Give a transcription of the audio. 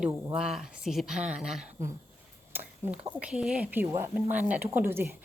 ดูว่า 45 นะ มันก็โอเค ผิวอะมันมันอะทุกคนดูสิ